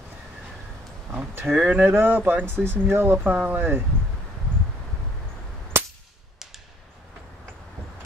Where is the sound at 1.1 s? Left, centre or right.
Right.